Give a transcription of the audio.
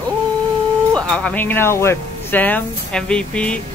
Ooh, I'm hanging out with Sam, MVP.